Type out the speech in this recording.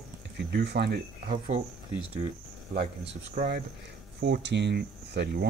If you do find it helpful, please do like and subscribe. 1431.